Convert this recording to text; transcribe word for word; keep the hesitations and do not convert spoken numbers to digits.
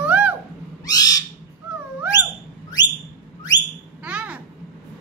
हाँ।